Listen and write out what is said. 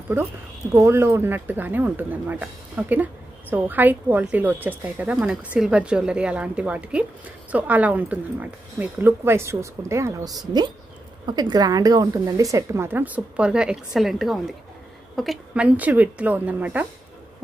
ఇప్పుడు గోల్డ్లో ఉన్నట్టుగానే ఉంటుందన్నమాట. ఓకేనా? సో హై క్వాలిటీలో వచ్చేస్తాయి కదా మనకు సిల్వర్ జ్యువెలరీ అలాంటి వాటికి. సో అలా ఉంటుందన్నమాట. మీకు లుక్ వైజ్ చూసుకుంటే అలా వస్తుంది. ఓకే, గ్రాండ్గా ఉంటుందండి సెట్ మాత్రం, సూపర్గా ఎక్సలెంట్గా ఉంది. ఓకే, మంచి విడ్త్లో ఉందన్నమాట.